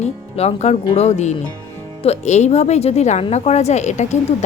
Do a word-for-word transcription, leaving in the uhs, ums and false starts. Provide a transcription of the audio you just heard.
লঙ্কার গুঁড়োও দিইনি। তো এইভাবেই যদি রান্না করা যায়, এটা কিন্তু।